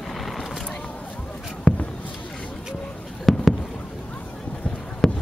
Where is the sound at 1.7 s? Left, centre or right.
Centre.